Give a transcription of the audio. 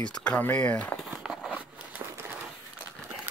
To come in.